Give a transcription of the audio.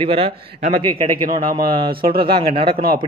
வர நமக்கே கிடைக்கணும், நாம் சொல்கிறதா அங்கே நடக்கணும்.